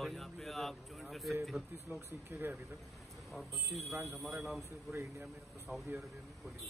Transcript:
यहाँ पे आप ज्वाइन कर सकते हैं। 32 लोग सीख के गए अभी तक और 32 ब्रांच हमारे नाम से पूरे इंडिया में और सऊदी अरबिया में खोली।